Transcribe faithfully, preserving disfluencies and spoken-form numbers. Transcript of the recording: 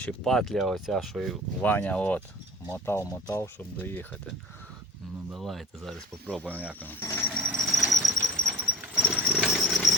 Чи патля оця, що й Ваня от мотав, мотав, щоб доїхати. Ну давайте зараз попробуємо, як воно.